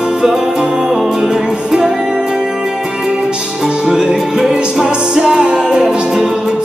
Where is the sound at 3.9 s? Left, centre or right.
Centre.